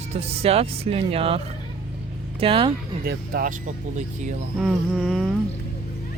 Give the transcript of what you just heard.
Що вся в слюнях. Тя? Де пташка полетіла. Угу.